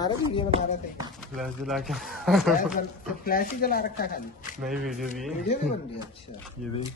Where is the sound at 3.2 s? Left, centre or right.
Left.